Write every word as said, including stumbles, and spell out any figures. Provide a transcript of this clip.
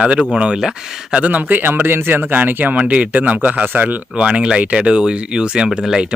യാതൊരു ഗുണവുമില്ല. അത് നമുക്ക് എമർജൻസി എന്ന് കാണിക്കാൻ വേണ്ടിയിട്ട് നമുക്ക് ഹസാർഡ് വാർണിംഗ് ലൈറ്റായിട്ട് യൂസ് ചെയ്യാൻ പറ്റുന്ന ലൈറ്റ്.